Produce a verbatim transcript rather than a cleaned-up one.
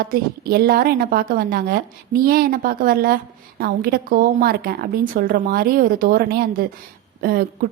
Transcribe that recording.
பார்த்து எல்லாரும் என்னை பார்க்க வந்தாங்க, நீ ஏன் என்னை பார்க்க வரல, நான் உன்கிட்ட கோவமாக இருக்கேன் அப்படின்னு சொல்கிற மாதிரி ஒரு தோரணை அந்த.